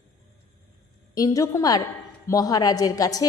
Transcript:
ইন্দ্রকুমার মহারাজের কাছে